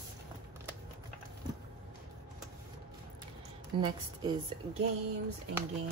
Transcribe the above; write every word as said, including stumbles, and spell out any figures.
Next is games, and games.